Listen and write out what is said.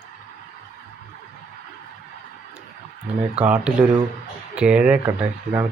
അങ്ങനെ കാട്ടിലൊരു കേഴയെ കണ്ടേ. ഇതാണ്.